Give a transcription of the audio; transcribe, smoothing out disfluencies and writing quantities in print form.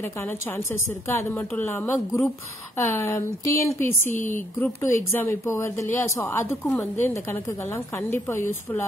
Chances இருக்குது. அது மட்டும் இல்லாமல் TNPSC group 2 exam இப்போ வருது இல்லையா, ஸோ அதுக்கும் வந்து இந்த கணக்குகள்லாம் கண்டிப்பாக யூஸ்ஃபுல்லாக.